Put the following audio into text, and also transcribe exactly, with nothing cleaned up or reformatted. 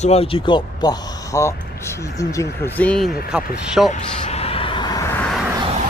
The road you've got Bharti Indian Cuisine, a couple of shops.